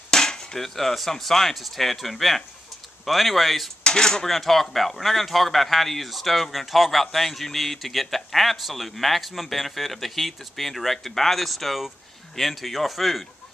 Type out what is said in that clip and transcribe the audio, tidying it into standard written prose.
That some scientist had to invent. Well, anyways, here's what we're going to talk about. We're not going to talk about how to use a stove. We're going to talk about things you need to get the absolute maximum benefit of the heat that's being directed by this stove into your food.